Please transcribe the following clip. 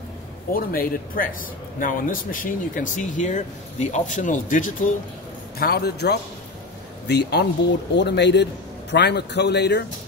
Automated press. Now on this machine you can see here the optional digital powder drop, the onboard automated primer collator.